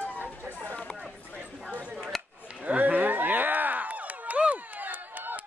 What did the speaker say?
Mm-hmm. Yeah! Woo!